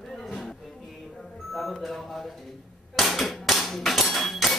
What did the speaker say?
20, tapos dalawang magazine.